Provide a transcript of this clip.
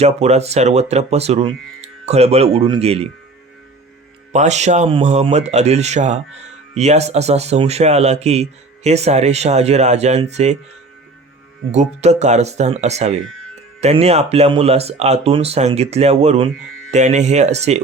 विजापुरात सर्वत्र पसरून खळबळ उडून गेली. पातशाह महंमद आदिलशहा यास असा संशय आला की हे सारे शहाजीराजांचे गुप्त कारस्थान असावे. त्यांनी आपल्या मुलास आतून सांगितल्यावरून त्याने हे असे.